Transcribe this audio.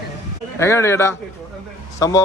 എങ്ങനെയുണ്ട് ചേട്ടാ സംഭവം?